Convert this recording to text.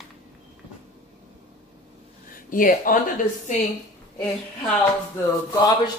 Yeah, under the sink, it houses the garbage.